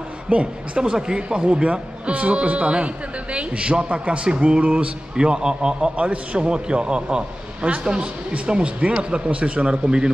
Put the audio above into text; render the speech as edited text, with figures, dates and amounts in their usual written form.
Bom, estamos aqui com a Rúbia, não precisa apresentar, né? Oi, tudo bem? JK Seguros. E ó, olha esse showroom aqui, ó. Nós estamos dentro da concessionária Comerino.